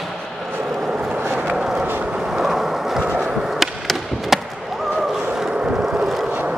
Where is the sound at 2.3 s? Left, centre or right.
Centre.